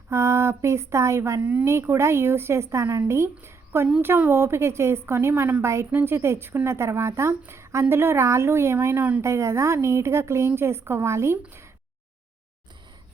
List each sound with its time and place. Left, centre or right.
0.1 s a woman's voice: right
1.4 s speech: centre
1.6 s a woman's voice: right
9.0 s speech: centre
9.2 s a woman's voice: right